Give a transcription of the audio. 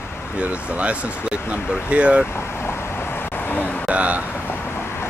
Here is the license plate number here, and.